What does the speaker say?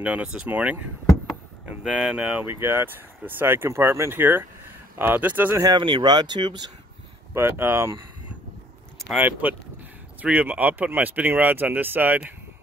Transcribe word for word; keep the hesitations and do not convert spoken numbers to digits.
Donuts this morning. And then uh, we got the side compartment here. Uh, this doesn't have any rod tubes, but um, I put three of them. I'll put my spinning rods on this side.